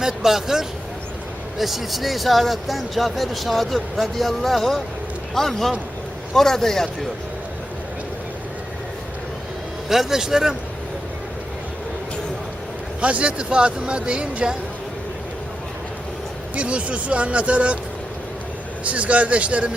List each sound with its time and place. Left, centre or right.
0.0 s a man's voice: centre
9.9 s a man's voice: centre
13.0 s speech: right
16.6 s speech: right
18.9 s speech: right